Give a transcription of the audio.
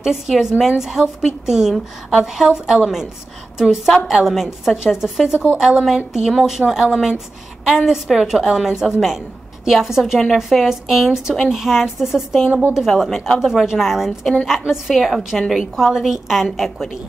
This year's Men's Health Week theme of health elements through subelements such as the physical element, the emotional elements, and the spiritual elements of men. The Office of Gender Affairs aims to enhance the sustainable development of the Virgin Islands in an atmosphere of gender equality and equity.